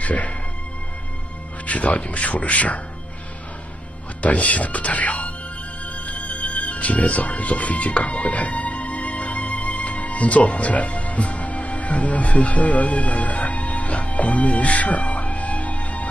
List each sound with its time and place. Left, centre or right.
0.0 s speech: left
1.7 s speech: left
4.2 s speech: left
6.3 s music: left